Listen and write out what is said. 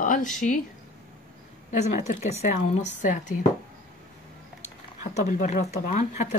أقل شي لازم اتركها ساعة ونص، ساعتين، حطها بالبراد طبعا حتى.